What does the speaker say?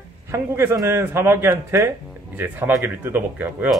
한국에서는 사마귀한테 이제 사마귀를 뜯어먹게 하고요.